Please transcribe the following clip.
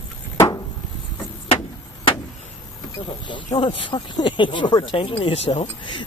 Do you want to fucking draw attention to yourself?